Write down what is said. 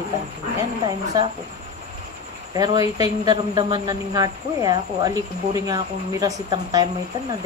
King end times aku. Pero ita ing daramdaman na ning heart ku e, aku, ali ku buri nga kung miras itang time a ita na